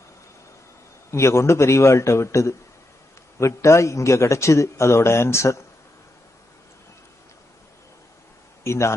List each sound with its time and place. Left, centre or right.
1.1 s a man's voice: left
8.6 s speech: left